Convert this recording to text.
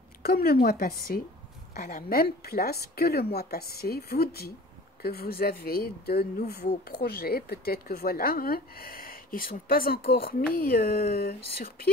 Comme le mois passé, à la même place que le mois passé, vous dit que vous avez de nouveaux projets. Peut-être que voilà, hein, ils ne sont pas encore mis sur pied.